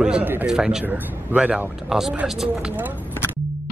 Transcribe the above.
Crazy adventure without asbest.